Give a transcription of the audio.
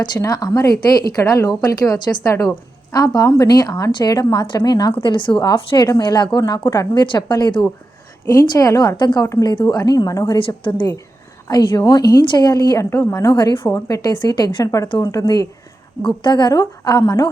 వచ్చిన అమర్ అయితే ఇక్కడ లోపలికి వచ్చేస్తాడు. ఆ బాంబుని ఆన్ చేయడం మాత్రమే నాకు తెలుసు, ఆఫ్ చేయడం ఎలాగో నాకు రణ్వీర్ చెప్పలేదు, ఏం చేయాలో అర్థం కావటం లేదు అని మనోహరి చెప్తుంది. అయ్యో ఏం చేయాలి అంటూ మనోహరి ఫోన్ పెట్టేసి టెన్షన్ పడుతూ ఉంటుంది. గుప్తా గారు ఆ మనోహరి.